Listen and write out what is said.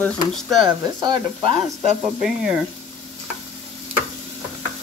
For some stuff. It's hard to find stuff up in here.